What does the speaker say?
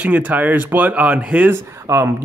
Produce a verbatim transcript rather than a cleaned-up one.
Attires, but on his, um,